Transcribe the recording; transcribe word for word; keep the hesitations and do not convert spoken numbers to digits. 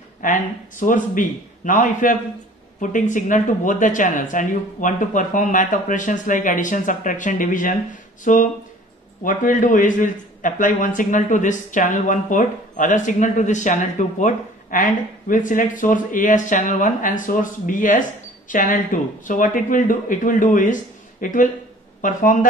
and source B. Now if you are putting signal to both the channels and you want to perform math operations like addition, subtraction, division, so what we'll do is we'll apply one signal to this channel one port, other signal to this channel two port, and we'll select source A as channel one and source B as channel two. So what it will do, it will do is it will perform the